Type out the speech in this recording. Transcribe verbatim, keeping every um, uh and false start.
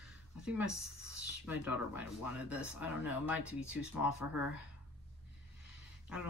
I think my, my daughter might have wanted this. I don't know. It might be too small for her. I don't know.